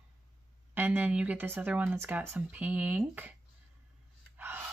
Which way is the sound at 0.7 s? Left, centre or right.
Right.